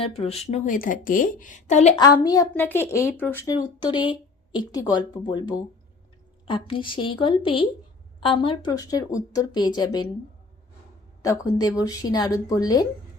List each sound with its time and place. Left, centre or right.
0.0 s a woman's voice: left
2.2 s a woman's voice: centre
11.2 s a woman's voice: centre